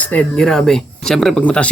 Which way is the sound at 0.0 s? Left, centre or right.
Centre.